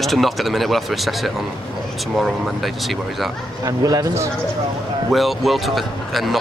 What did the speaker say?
Just a knock at the minute. We'll have to assess it on tomorrow and Monday to see where he's at. And Will Evans? Will took a knock.